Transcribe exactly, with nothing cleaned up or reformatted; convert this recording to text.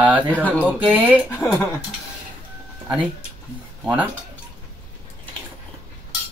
Ờ, thế thôi, ok. Ăn đi, ngon lắm.